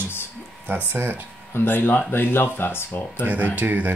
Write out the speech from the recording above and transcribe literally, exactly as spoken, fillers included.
That's it. And they like they love that spot, don't they? Yeah, they do. They